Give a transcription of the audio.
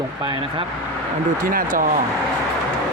ลงไปนะครับมาดูที่หน้าจอ